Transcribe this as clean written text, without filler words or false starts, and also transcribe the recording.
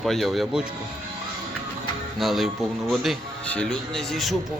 Паяв я бочку, налив повну води, ще льод не зійшов.